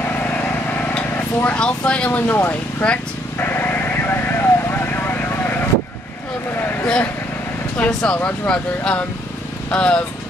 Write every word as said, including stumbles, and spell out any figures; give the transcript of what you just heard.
four Alpha, Illinois, correct? Q S L, roger, roger. Um, uh,